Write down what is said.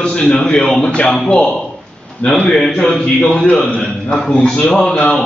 是能源，我们讲过，能源就提供热能。那古时候呢？